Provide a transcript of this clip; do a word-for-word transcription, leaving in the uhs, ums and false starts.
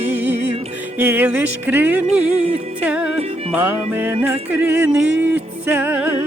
І лиш криниця, мамина криниця.